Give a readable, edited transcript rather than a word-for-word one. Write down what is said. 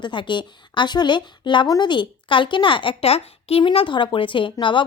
থাকে, আসলে লাবণ্যদি, কালকে না একটা ক্রিমিনাল ধরা পড়েছে। নবাব।